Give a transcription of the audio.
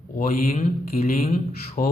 Owing, killing.